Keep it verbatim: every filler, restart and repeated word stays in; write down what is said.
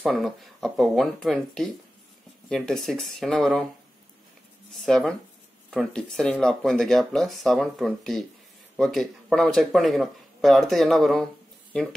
பண்ணணும். அப்போ one twenty into six என்ன வரும்? Seven twenty. சரிங்களா? அப்போ இந்த கேப்பில் seven twenty. Okay, இப்போ நம்ம செக் பண்ணிக்கணும். இப்போ அடுத்து என்ன வரும்? இன்ட்டு.